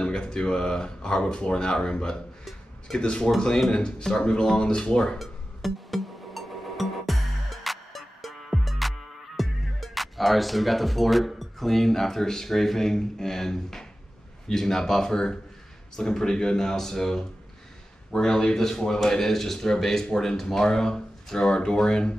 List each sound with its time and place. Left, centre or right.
0.0 s speech: left
5.2 s music: centre
9.4 s speech: centre; by 22.1 s left